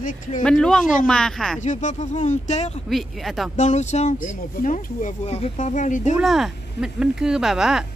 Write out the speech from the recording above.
มันร่วงลงมาค่ะ Tu veux pas prendre en hauteur? Oui, attends. Dans l'autre sens? Oui, mais on peut Non. pas tout avoir. Tu peux pas voir les deux? Oula มันคือแบบว่า